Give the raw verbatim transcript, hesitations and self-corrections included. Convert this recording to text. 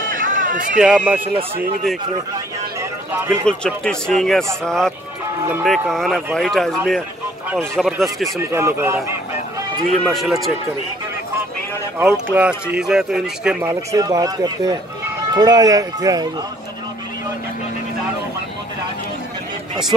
इसके आप माशाल्लाह सींग देख लें, बिल्कुल चपटी सींग है, सात लंबे कान है, वाइट आइज में है और ज़बरदस्त किस्म का नकौड़ा है जी। ये माशाल्लाह चेक करें, आउट क्लास चीज़ है। तो इसके मालिक से बात करते हैं, थोड़ा इतने आए जी।